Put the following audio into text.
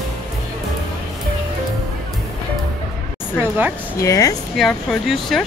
Products. Yes. We are producer.